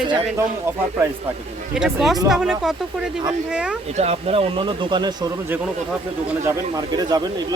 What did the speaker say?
একদম offer price থাকে কিন্তু, ঠিক আছে? এটা গজ তাহলে কত করে দিবেন ভাইয়া? এটা আপনারা অন্যান্য দোকানের শোরুমে যে কোনো কোথাও আপনি দোকানে যাবেন, মার্কেটে যাবেন, এগুলো।